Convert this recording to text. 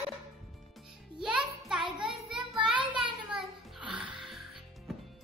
Yes, tiger is a wild animal.